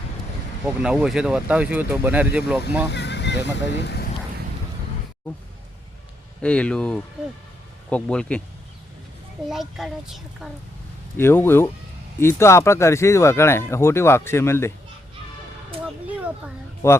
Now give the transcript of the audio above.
કોઈક નવું હશે તો બતાવીશું, તો બનાવી રહેજે બ્લોગમાં. જય માતાજી. એ એલું કોક બોલ કે. લાઈક કરો, શેર કરો. એવું એવું એ તો આપણે કરશે જ વકણાય હોટી વાગશે મેલ દે. ઓબલી વપારો.